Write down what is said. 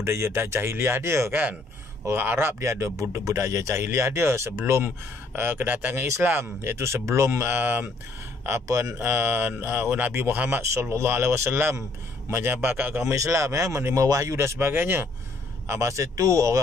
Budaya jahiliah dia kan. Orang Arab dia ada budaya jahiliah dia sebelum kedatangan Islam, iaitu sebelum Nabi Muhammad sallallahu alaihi wasallam menyebarkan agama Islam ya, menerima wahyu dan sebagainya. Masa tu orang